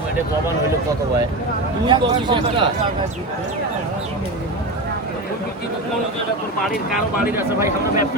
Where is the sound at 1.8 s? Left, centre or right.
Centre.